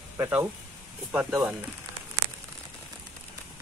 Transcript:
පැටව් උපද්දවන්න.